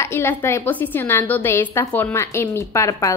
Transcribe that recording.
Y la estaré posicionando de esta forma en mi párpado.